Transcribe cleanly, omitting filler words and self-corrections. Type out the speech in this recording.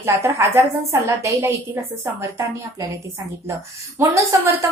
तर हजार जण सल्ला द्यायला येतील असं समर्थांनी आपल्याला इथे सांगितलं. म्हणून समर्थ.